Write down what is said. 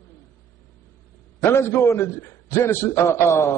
Now let's go into Genesis,